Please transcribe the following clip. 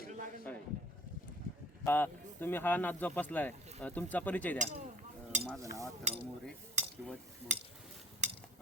तुम्ही हा नाद जोपासलाय, तुमचा परिचय द्या. माझं नाव अथर्व मोरे किंवा.